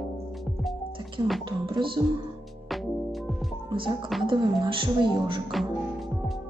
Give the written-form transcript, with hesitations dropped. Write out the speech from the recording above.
Таким вот образом закладываем нашего ежика.